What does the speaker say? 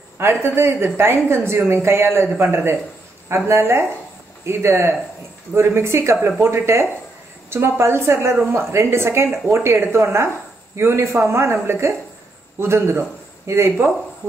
அடுத்தது இது time consuming, கையால் இது பண்ணுறது. அதனால இதை ஒரு மிக்சி கப்பில் போட்டுட்டு சும்மா பல்சரில் ரொம்ப 2 செகண்ட் ஓட்டி எடுத்தோன்னா யூனிஃபார்மாக நம்மளுக்கு உதிர்ந்துடும். இதை இப்போ